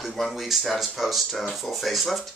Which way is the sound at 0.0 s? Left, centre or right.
Centre.